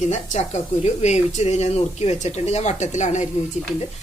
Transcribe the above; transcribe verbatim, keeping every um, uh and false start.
ചക്കക്കുരു വേവിച്ച് ഞാൻ നുറുക്കി വെച്ചിട്ടുണ്ട്. ഞാൻ വട്ടത്തിലാണ് അരിഞ്ഞു വെച്ചിട്ടുണ്ട്.